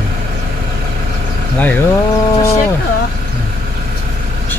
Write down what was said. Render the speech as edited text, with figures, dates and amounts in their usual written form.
Lại rồi.